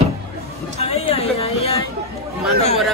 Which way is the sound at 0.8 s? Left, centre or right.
Left.